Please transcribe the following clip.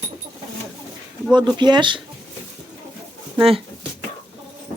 Воду п'єш? Не.